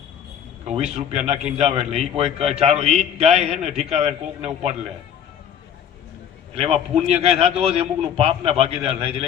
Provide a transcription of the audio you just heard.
કે 20 રૂપિયા નાખીને જાવ એટલે એ કોઈ ચારો એ જ ગાય છે ને ઢીકાવે, કોકને ઉપર લે. એટલે એમાં પુણ્ય કાંઈ થતું હોય, અમુકનું પાપના ભાગીદાર થાય છે. એટલે.